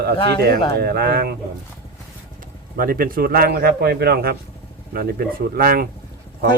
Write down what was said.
เอาสีแดง ล่าง เออล่าง บัดนี้เป็นสูตรล่างนะครับพ่อแม่พี่น้องครับบัดนี้เป็นสูตรล่างของ